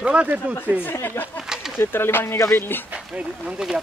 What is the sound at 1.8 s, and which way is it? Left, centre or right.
Speech, left.